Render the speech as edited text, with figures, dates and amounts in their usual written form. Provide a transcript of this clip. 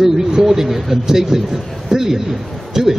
Recording it and taping it. Brilliant. Do it.